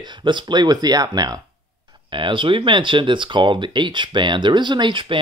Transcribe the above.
Let's play with the app now. As we've mentioned, it's called the HBand. There is an HBand